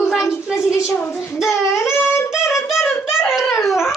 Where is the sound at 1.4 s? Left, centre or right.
Centre.